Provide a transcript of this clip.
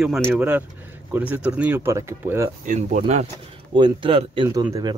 Maniobrar con ese tornillo para que pueda embonar o entrar en donde